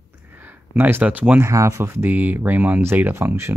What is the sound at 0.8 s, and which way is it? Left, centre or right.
Speech, right.